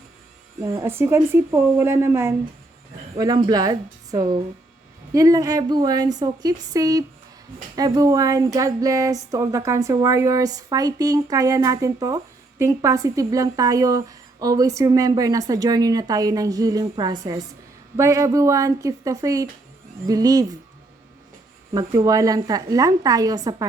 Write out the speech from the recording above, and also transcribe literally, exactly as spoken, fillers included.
Uh, as you can see po, wala naman, walang blood. So, yan lang everyone. So, keep safe everyone. God bless to all the cancer warriors. Fighting, kaya natin to. Think positive lang tayo. Always remember, nasa journey na tayo ng healing process. Bye everyone. Keep the faith. Believe. Magtiwala ta- lang tayo sa